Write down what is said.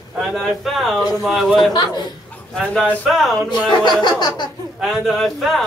And I found my way home. And I found my way home. And I found.